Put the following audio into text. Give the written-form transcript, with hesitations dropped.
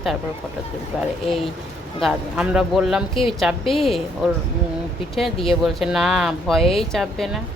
তারপর ফটো তুলবে। আর এই আমরা বললাম কি চাপবি ওর পিঠে, দিয়ে বলছে না, ভয়েই চাপবে না।